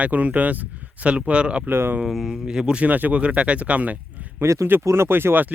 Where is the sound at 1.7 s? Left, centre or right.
Right.